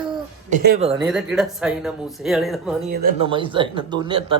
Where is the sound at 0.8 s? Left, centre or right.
Right.